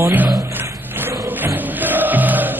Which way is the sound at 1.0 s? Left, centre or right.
Right.